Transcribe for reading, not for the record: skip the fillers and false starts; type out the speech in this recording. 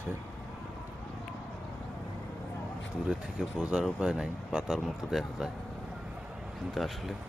দূরে থেকে বোঝার উপায় নাই, পাতার মতো দেখা যায়, কিন্তু আসলে।